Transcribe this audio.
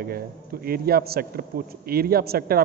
गया है। तो area of sector पूछ, area of sector.